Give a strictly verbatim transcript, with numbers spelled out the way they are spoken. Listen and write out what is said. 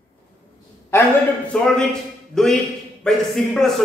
I am going to solve it, do it by the simplest.